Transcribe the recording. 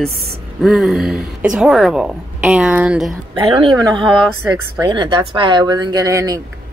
It's horrible. And I don't even know how else to explain it. That's why I wasn't getting any.